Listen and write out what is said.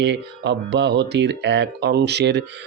অব্যাহতির এক অংশের।